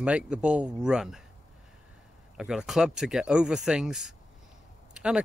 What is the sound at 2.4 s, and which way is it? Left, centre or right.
Speech, centre.